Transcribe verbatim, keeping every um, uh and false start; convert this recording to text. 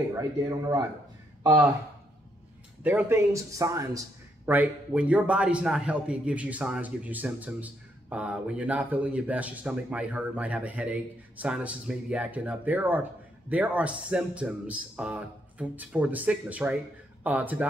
Right? Dead on arrival. Uh, there are things, signs, right? When your body's not healthy, it gives you signs, gives you symptoms. Uh, when you're not feeling your best, your stomach might hurt, might have a headache, sinuses may be acting up. There are, there are symptoms uh, for, for the sickness, right? Uh, to